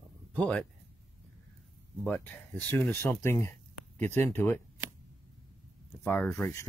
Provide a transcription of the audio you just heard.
put, but as soon as something gets into it, it fires right straight.